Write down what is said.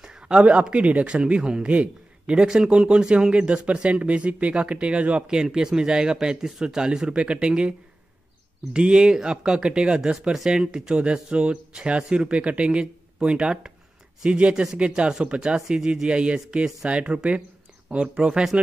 अब आपके डिडक्शन भी होंगे। डिडक्शन कौन कौन से होंगे? 10% बेसिक पे का कटेगा जो आपके NPS में जाएगा, 3540 रुपये कटेंगे। DA आपका कटेगा 10%, 1486 रुपये कटेंगे 0.8। CGHS के 450, CGGIS के 60 रुपये और प्रोफेशनल।